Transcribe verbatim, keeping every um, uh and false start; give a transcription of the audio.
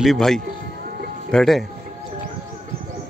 दिलीप भाई बैठे हैं।